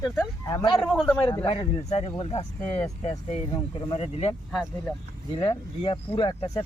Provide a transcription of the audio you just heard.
তেল হ্যাঁ, চারি বগল তো মেরে দিলাম। মেরে দিলেন চারি বগল আস্তে আস্তে আস্তে এরকম করে মেরে দিলেন। হ্যাঁ, দিলাম। দিলেন, দিয়া পুরো একটা।